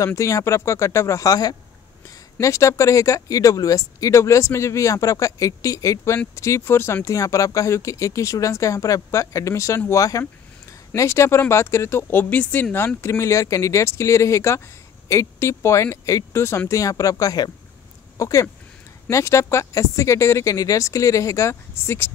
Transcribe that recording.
Something यहाँ पर आपका कट ऑफ रहा है। नेक्स्ट आपका रहेगा EWS। EWS में जो भी यहाँ पर आपका 88.34 समथिंग यहाँ पर आपका है, जो कि एक ही स्टूडेंट्स का यहाँ पर आपका एडमिशन हुआ है। नेक्स्ट यहाँ पर हम बात करें तो OBC non creamy layer candidates के लिए रहेगा 80.82 समथिंग यहाँ पर आपका है। ओके, नेक्स्ट आपका SC category candidates के लिए रहेगा।